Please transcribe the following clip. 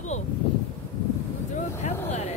Throw a pebble at it.